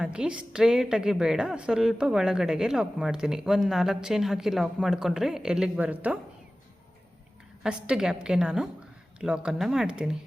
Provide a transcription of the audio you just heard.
ಹಾಕಿ ಸ್ಟ್ರೇಟಾಗಿ ಬೇಡ, ಸ್ವಲ್ಪ ಒಳಗಡೆಗೆ ಲಾಕ್ ಮಾಡ್ತೀನಿ. ಒಂದು 4 ಚೈನ್ ಹಾಕಿ ಲಾಕ್ ಮಾಡಿಕೊಂಡ್ರೆ ಎಲ್ಲಿಗೆ ಬರುತ್ತೋ ಅಷ್ಟು ಗ್ಯಾಪ್ಗೆ ನಾನು ಲಾಕನ್ನು ಮಾಡ್ತೀನಿ.